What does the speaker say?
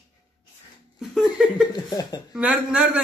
Nereden?